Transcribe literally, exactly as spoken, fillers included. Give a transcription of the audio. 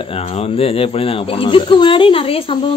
நாங்கள் வந்து என்ஜாய் பண்ணி நாங்கள் பண்ணோம். இதுக்கு முன்னாடி நிறைய சம்பவம்.